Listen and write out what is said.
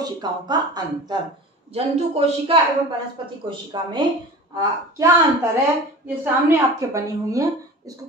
कोशिकाओं का अंतर, जंतु कोशिका एवं वनस्पति कोशिका में क्या अंतर है, ये सामने आपके बनी हुई है। इसको।